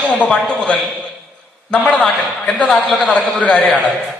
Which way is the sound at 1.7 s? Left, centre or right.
Centre.